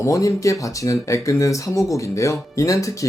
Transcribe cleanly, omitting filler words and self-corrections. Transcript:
어머님께 바치는 애끓는 사모곡인데요. 이는 특히